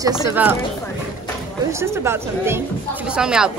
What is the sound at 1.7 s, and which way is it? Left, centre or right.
A woman's voice, centre.